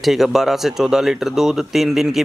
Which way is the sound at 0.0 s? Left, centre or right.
Centre.